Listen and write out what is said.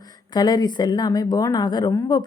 Calories எல்லாமே burn ஆக ரொம்ப.